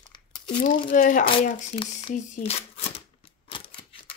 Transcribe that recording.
Juve, Ajax i City.